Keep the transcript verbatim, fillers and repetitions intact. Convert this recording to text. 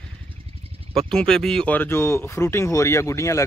पत्तों पे भी और जो फ्रूटिंग हो रही है, गुड्डियाँ लग।